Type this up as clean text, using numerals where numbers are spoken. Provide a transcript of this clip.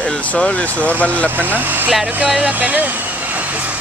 ¿El sol y el sudor vale la pena? Claro que vale la pena.